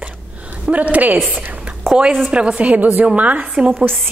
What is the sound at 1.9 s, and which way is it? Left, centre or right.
Speech, centre.